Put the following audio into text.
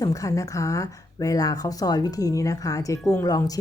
สำคัญนะคะ เวลาเขาซอยวิธีนี้นะคะ เจ๊กุ้งลองชิม